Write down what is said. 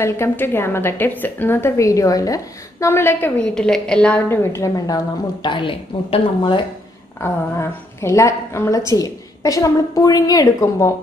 Welcome to Grandmother Tips. ഇന്നത്തെ വീഡിയോയിൽ നമ്മളുടെയൊക്കെ വീട്ടിൽ എല്ലാവരുടെ വീട്ടിലും ഉണ്ടാകുന്ന മുട്ട അല്ലേ? മുട്ട നമ്മൾ ചെയ്യും. പക്ഷെ നമ്മൾ പുഴുങ്ങിയെടുക്കുമ്പോൾ